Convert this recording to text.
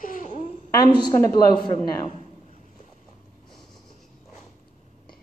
I'm just going to blow from now.